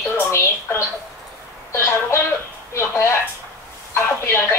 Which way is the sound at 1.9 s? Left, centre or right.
Left.